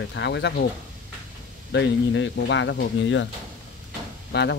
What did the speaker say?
Phải tháo cái giáp hộp. Đây nhìn thấy có ba giáp hộp, nhìn thấy chưa? Ba giáp.